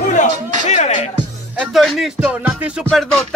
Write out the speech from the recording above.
1, tírale. Estoy listo, nací superdotado.